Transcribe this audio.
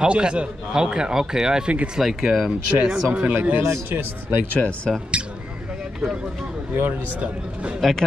Okay, I think it's like chess, something like this. Like chess. Like chess, huh? You already started. I can.